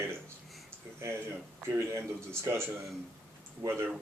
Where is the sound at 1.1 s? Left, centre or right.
Right.